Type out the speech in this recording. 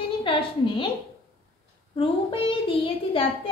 ප්‍රශ්නේ රූපයේ දී ඇති දත්ත.